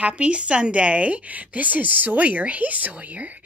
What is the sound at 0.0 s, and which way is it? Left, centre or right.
A woman's voice, right.